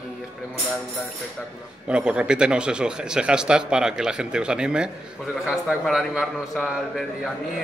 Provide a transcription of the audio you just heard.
Y esperemos dar un gran espectáculo. Bueno, pues repítenos ese hashtag para que la gente os anime. Pues el hashtag para animarnos a Albert y a mí.